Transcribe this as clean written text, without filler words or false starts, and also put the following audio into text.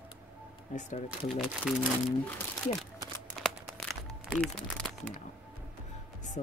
I started collecting, yeah, these ones now. So.